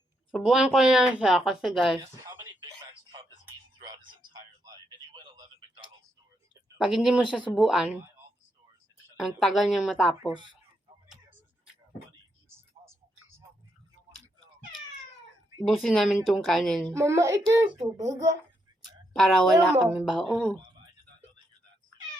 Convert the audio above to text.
Subuan ko na lang siya kasi, guys, How many Big Macs Trump has eaten throughout his entire life? And you win 11 McDonald's stores. Pag hindi mo siya subuan, ang tagal niyang matapos. Ubusin namin tong kanin Mama, ito yung tubig. Para wala Mama. Kami baho. Oo.